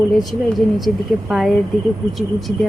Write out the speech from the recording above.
বলেছিল। এই যে নিচের দিকে পায়ের দিকে কুচি কুচি দেওয়া।